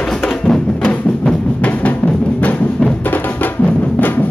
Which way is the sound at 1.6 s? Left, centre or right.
Left.